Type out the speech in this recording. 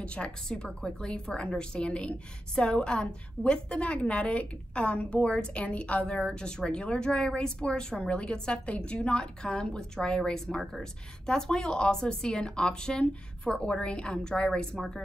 Check super quickly for understanding. So with the magnetic boards and the other just regular dry erase boards from Really Good Stuff, they do not come with dry erase markers. That's why you'll also see an option for ordering dry erase markers.